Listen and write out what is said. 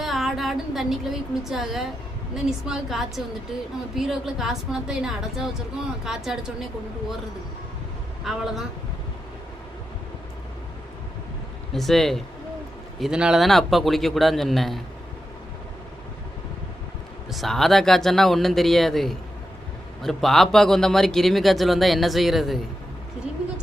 ஆடாடுன்னு தண்ணிக்குள்ள போய் குளிச்சாக. இந்த நிஸ்மாவுக்கு காய்ச்சல் வந்துட்டு நம்ம பீரோக்குள்ள காசு பணத்தை என்ன அடைச்சா வச்சுருக்கோம். காய்ச்சல் அடிச்சோடனே கொண்டுட்டு ஓடுறது, அவ்வளோதான். மிஸ்ஸு, இதனால தானே அப்பா குளிக்கக்கூடாதுன்னு சொன்னேன். சாதா காய்ச்சல்னா ஒன்றும் தெரியாது. ஒரு பாப்பாவுக்கு வந்த மாதிரி கிருமி காய்ச்சல் வந்தால் என்ன செய்கிறது? கிருமி.